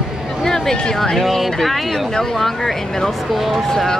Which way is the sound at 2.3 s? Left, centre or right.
Centre.